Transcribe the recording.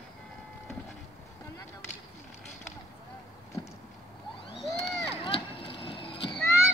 Нам надо учиться.